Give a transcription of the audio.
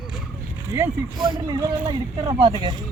ಏನ್ 6 ಬೌಂಡ್ರಿ ಇರೋರೆಲ್ಲ ಇಡ್ತಾರಪ್ಪ ಅದಕ್ಕೆ.